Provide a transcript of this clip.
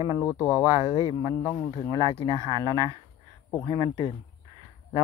มันรู้ตัวว่าเฮ้ยมันต้องถึงเวลากินอาหารแล้วนะ ปลุกให้มันตื่น แล้ว